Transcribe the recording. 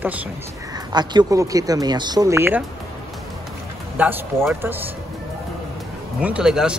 Aqui eu coloquei também a soleira das portas. Muito legal.